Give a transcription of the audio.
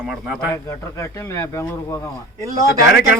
ಮಾಡ್ತಾನ ಆತ. ಗಟ್ರ ಕಟ್ಟಿ ಬೆಂಗ್ಳೂರಿಗೆ ಹೋಗವ. ಇಲ್ಲ. ಬೇರೆ.